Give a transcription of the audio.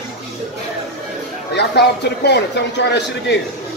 Hey, y'all call him to the corner. Tell him to try that shit again.